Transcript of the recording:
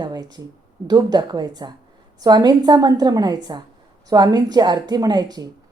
लावायची, धूप दाखवायचा, स्वामींचा मंत्र म्हणायचा, स्वामींची आरती म्हणायची.